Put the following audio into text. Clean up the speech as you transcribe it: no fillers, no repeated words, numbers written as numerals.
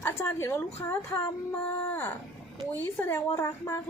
อาจารย์เห็นว่าลูกค้าทำมา อุ๊ยแสดงว่ารักมาก